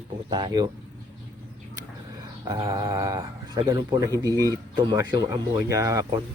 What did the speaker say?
Po tayo. Sa ganun po na hindi tumaas yung ammonia.